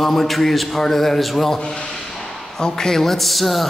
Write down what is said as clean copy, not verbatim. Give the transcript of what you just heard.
Geometry is part of that as well. Okay, let's